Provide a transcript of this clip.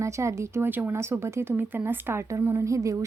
आधी किंवा जेवणासोबतही तुम्ही त्यांना स्टार्टर म्हणून हे देऊ.